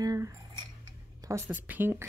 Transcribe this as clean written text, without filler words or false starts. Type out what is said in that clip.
Plus this pink.